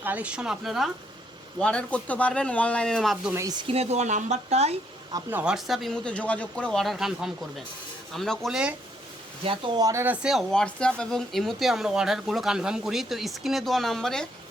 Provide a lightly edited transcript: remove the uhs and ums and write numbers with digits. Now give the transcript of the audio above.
Collection আপনারা order করতে পারবেন অনলাইনের মাধ্যমে। স্ক্রিনে দেওয়া নাম্বারটাই আপনি হোয়াটসঅ্যাপ ইমোতে যোগাযোগ করে অর্ডার কনফার্ম করবেন। আমরা করলে যত অর্ডার আছে হোয়াটসঅ্যাপ এবং ইমোতে আমরা অর্ডারগুলো কনফার্ম করি। তো স্ক্রিনে দেওয়া নাম্বারে।